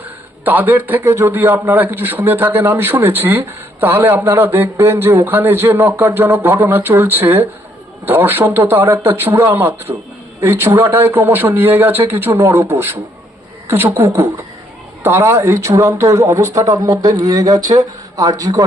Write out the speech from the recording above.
তাদের থেকে যদি আপনারা কিছু শুনে থাকেন, আমি শুনেছি, তাহলে আপনারা দেখবেন যে ওখানে যে নক্কারজনক ঘটনা চলছে, ধর্ষণ তো তার একটা চূড়া মাত্র। এই চূড়াটাই ক্রমশ নিয়ে গেছে কিছু নরপশু, কিছু কুকুর, তারা এই চূড়ান্ত অবস্থাটার মধ্যে নিয়ে গেছে আরজিকর।